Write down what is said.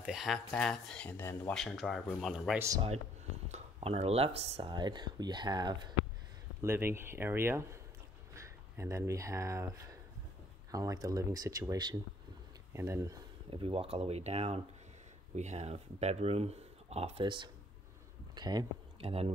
The half bath and then the washer and dryer room on the right side. On our left side, we have living area, and then we have kind of like the living situation. And then if we walk all the way down, we have bedroom, office, okay? And then